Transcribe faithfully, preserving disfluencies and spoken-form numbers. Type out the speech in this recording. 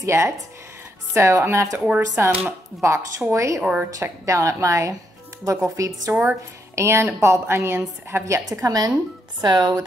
Yet. So I'm gonna have to order some bok choy or check down at my local feed store, and bulb onions have yet to come in. So.